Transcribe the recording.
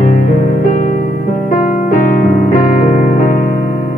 (no speech)